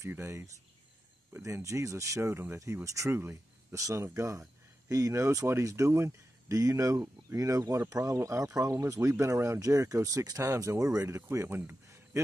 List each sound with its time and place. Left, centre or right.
0.1 s speech: right